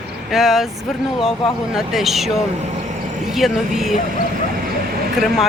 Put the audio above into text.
Звернула увагу на те, що є нові крема.